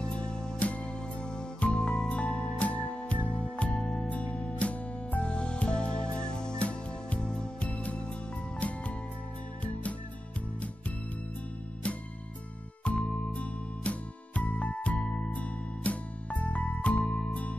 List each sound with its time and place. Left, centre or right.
0.1 s music: left
3.8 s music: centre
4.1 s music: left
7.6 s music: left
12.8 s music: left